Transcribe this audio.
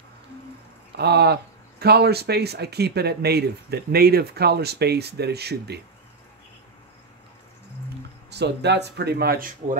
Color space, I keep it at native, that native color space that it should be. So that's pretty much what